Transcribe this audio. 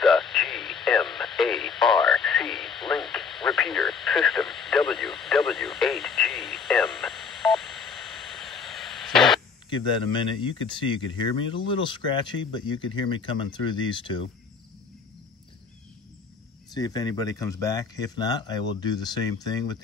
The GMARC Link Repeater System WW8GM. So give that a minute. You could see, you could hear me. It's a little scratchy, but you could hear me coming through these two. See if anybody comes back. If not, I will do the same thing with